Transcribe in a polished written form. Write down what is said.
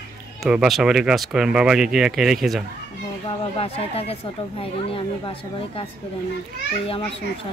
তো বাসা বাড়ি কাজ করেন, বাবাকে কি একা রেখে যান? বাবা বাসায় থাকে, ছোট ভাইরে নিয়ে আমি বাসা বাড়ি কাজ করে নিই, এই আমার সংসার।